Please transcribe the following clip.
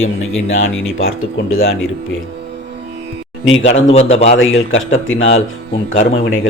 நான் இனி பார்த்து கொண்டுதான் இருப்பேன். நீ கடந்து வந்த பாதையில் கஷ்டத்தினால் உன் கர்ம வினைகள்.